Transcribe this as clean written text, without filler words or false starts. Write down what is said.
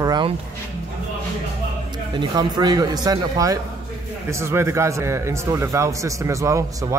Around. Then you come through, you got your center pipe. This is where the guys installed the valve system as well. So